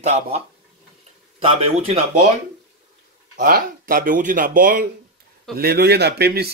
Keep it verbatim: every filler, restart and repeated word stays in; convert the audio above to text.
Taba, taba euti na bol, ah, taba euti na bol. Lelo ye napemisi.